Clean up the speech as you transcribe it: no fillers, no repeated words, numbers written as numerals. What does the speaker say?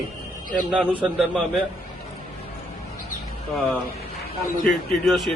એમના અનુસંધાનમાં અમે ટીડીઓ.